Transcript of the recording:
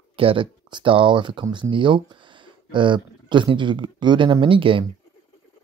get a star if it comes near. Just need to do good in a mini game.